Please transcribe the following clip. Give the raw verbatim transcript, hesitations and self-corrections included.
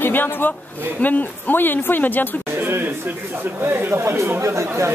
Qui est bien, tu vois. Même moi, il y a une fois, il m'a dit un truc.